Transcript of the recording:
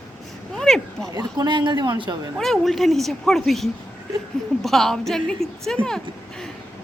ওরে বাবা, কোনো অ্যাঙ্গেল দিয়ে মানুষ হবে না। ওরে উল্টে নিচে পড়বি, বাপ যা নিচ্ছে না।